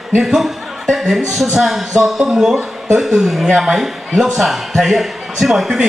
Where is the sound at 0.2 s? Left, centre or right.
Centre.